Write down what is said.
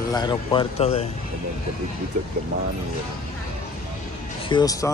El aeropuerto de Houston.